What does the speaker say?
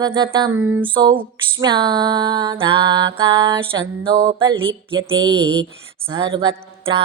ગतं સૌક્ષ્મ્યાદાકાશન્નોપલિપ્યતે. સર્વત્ર.